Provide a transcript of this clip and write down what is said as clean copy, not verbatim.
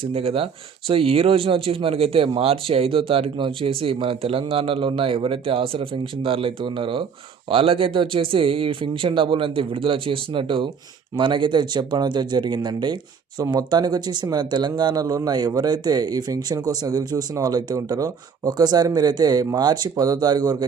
తెలిసిందే కదా. సో ఈ రోజున వచ్చేసి మనకైతే మార్చి 5వ తారీఖున వచ్చేసి మన తెలంగాణలో ఉన్న ఎవరైతే ఆసరా పెన్షన్దారులు అయితే ఉన్నారో వాళ్ళకైతే వచ్చేసి ఈ పెన్షన్ డబ్బులు అయితే విడుదల చేస్తున్నట్టు మనకైతే చెప్పడం అయితే జరిగిందండి. సో మొత్తానికి వచ్చేసి మన తెలంగాణలో ఉన్న ఎవరైతే ఈ పెన్షన్ కోసం ఎదురు చూస్తున్న వాళ్ళైతే ఉంటారో ఒక్కసారి మీరైతే మార్చి 10వ తారీఖు వరకు.